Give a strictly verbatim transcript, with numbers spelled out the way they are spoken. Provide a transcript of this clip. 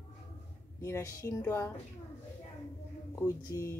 Ninashindwa kuji.